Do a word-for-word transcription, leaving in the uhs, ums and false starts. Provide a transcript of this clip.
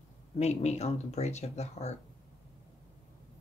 Meet Me on the Bridge of the Heart.